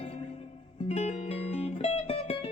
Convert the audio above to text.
(no speech)